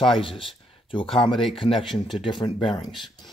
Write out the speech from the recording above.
Sizes to accommodate connection to different bearings.